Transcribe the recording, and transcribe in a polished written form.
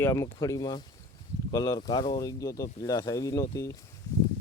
આ મગફળીમાં કલર કારો રહી ગયો તો પીળાશ આવી નહોતી.